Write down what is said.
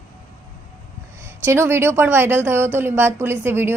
જેનો વિડીયો પણ વાયરલ થયો હતો. લિંબાયત પોલીસે વિડીયો